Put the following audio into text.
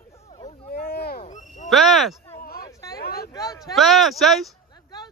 Oh, yeah. Fast. Fast, Chase.